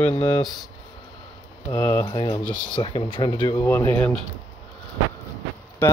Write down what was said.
Doing this. Hang on just a second. I'm trying to do it with one hand.